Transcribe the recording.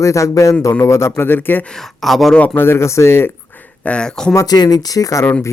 থাকবেন। ধন্যবাদ আপনাদেরকে। আবারও আপনাদের কাছে ক্ষমা চেয়ে নিচ্ছি, কারণ।